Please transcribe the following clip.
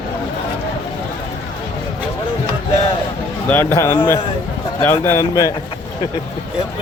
தாண்டா நன்மை, தான் நன்மை.